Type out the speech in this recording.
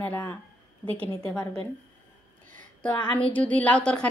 আপনারা দেখে নিতে পারবেন। তো আমি যদি লাউ তরকারি।